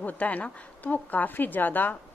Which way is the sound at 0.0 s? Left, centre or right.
Left.